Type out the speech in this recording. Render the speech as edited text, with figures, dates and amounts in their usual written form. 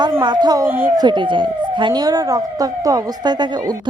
তার মাথা ও মুখ ফেটে যায়। স্থানীয়রা রক্তাক্ত অবস্থায় তাকে উদ্ধার।